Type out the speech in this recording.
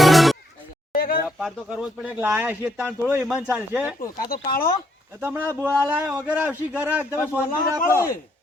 વેપાર તો કરવો જ પડે, એક લાયા છીએ તાણ થોડો ઈમાન ચાલશે. ટોકા તો પાડો. તો તમને બોલાયા વગર આવશી ઘરાક, તમે શાંતિ રાખો. પડે.